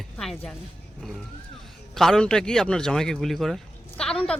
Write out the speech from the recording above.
পায়ে জানে। কারণটা কি আপনার জামাইকে গুলি করার? কারণটা।